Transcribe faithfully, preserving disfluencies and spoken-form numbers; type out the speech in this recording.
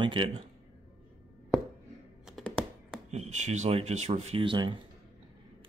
Blanket. She's like just refusing.